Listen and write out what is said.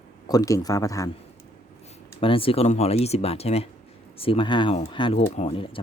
คนเก่งฟ้าประทาน วันนั้นซื้อขนมห่อละ20 บาทใช่ไหม ซื้อมา5ห่อ5หรือ6ห่อนี่แหละ